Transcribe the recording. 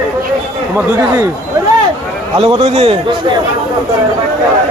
তোমার 2 কেজি আলু কত কেজি?